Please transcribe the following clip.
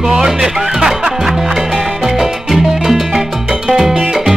Kone.